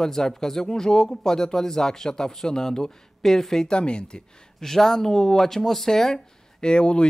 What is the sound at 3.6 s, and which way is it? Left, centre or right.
Speech, left.